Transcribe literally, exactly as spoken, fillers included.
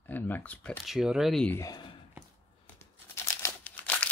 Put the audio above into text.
And Max Pacioretty.